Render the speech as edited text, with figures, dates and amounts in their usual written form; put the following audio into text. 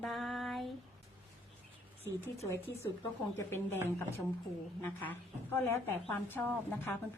บาย สีที่สวยที่สุดก็คงจะเป็นแดงกับชมพูนะคะ ก็แล้วแต่ความชอบนะคะเ